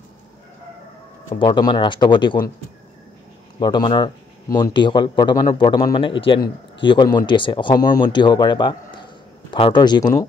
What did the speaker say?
বৰ্তমান ৰাষ্ট্ৰপতি কোন, বৰ্তমানৰ মন্ত্ৰীসকল, বৰ্তমান মানে এতিয়া যিসকল মন্ত্ৰী আছে, অসমৰ মন্ত্ৰী হ'ব পাৰে বা ভাৰতৰ যিকোনো।